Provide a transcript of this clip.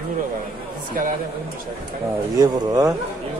Yevro mana. Diskalari ham 15 aka. Ha, yevro.